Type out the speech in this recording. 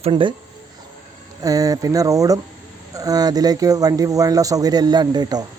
ഉണ്ട്. പിന്നെ റോഡും ഇതിലേക്ക് വണ്ടി പോകാനുള്ള സൗകര്യം എല്ലാം ഉണ്ട് കേട്ടോ.